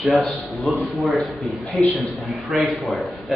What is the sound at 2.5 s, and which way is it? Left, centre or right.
Speech, centre.